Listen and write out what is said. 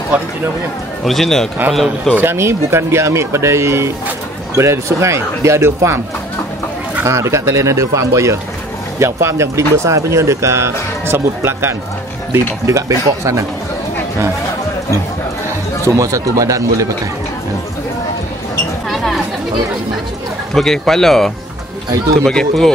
Original punya. Original, kepala betul. Sekarang ni bukan dia ambil pada sungai, dia ada farm. Ha, dekat Thailand ada farm buaya. Yang farm yang paling besar punya dekat Samut Prakan, dekat Bangkok sana. Ha. Ni. Semua satu badan boleh pakai. Ha. Bagai kepala. Ha, itu bagai perut.